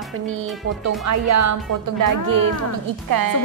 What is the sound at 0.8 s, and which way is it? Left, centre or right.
A woman's voice, right.